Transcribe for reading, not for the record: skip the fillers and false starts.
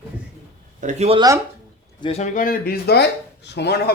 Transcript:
তাহলে কি বললাম? যে সমীকরণের বীজদ্বয় সমান হবে।